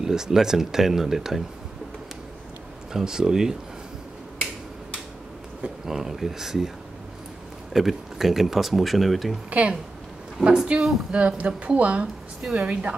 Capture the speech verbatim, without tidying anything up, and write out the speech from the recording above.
Less, less than ten at that time. How slowly. Oh, okay, see. Every can can pass motion everything. Can, but still the the poo ah still very dark.